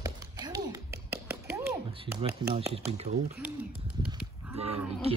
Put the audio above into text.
Come here. Come here. She's recognised she's been called. Come here. There we